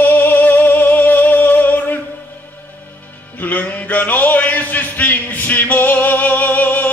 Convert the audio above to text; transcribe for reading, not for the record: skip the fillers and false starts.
Lângă noi se sting și mor.